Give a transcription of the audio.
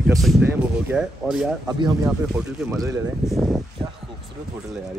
कर सकते हैं वो हो गया है। और यार अभी हम यहाँ पे होटल के मज़े ले रहे हैं। क्या खूबसूरत होटल है यार।